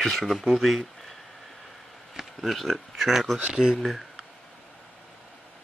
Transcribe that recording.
Just from the movie. There's the track listing.